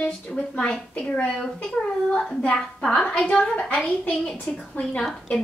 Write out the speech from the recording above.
Finished with my Figaro bath bomb. I don't have anything to clean up in